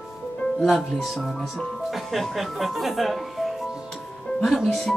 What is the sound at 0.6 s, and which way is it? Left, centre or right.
Speech, centre.